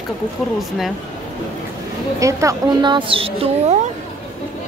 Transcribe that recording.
Кукурузная. Это у нас что?